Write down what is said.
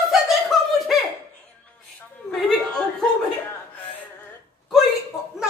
से देखो मुझे, मेरी आंखों में कोई।